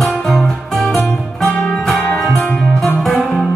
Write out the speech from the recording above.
(no speech)